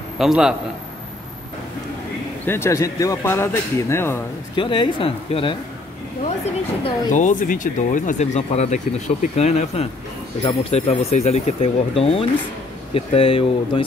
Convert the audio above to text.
Vamos lá, Fran. Gente, a gente deu uma parada aqui, né? Ó, que hora é, hein, Fran? Que hora é? 12h22. 12h22, nós temos uma parada aqui no Show Picanha, né, Fran? Eu já mostrei pra vocês ali que tem o Ordones, que tem o Dom.